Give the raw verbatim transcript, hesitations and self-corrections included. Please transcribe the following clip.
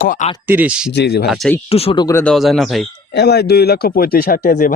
আটত্রিশ। জি জি ভাই। আচ্ছা, একটু ছোট করে দেওয়া যায় না ভাই? এ ভাই দুই লক্ষ পঁয়ত্রিশ হাজার টাকা যে।